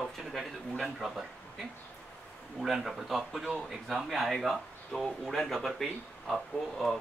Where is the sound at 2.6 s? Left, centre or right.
Centre.